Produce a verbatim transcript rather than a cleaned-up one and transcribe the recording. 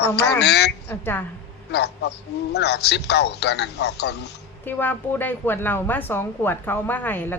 เอามา เก้าหนึ่ง อาจ้ะ มันออกมันออกสิบเก้าตัวนั้นออกเก้า ที่ว่าปู่ได้ขวดเหล้ามาสองขวดเขาเอามาให้แล้ว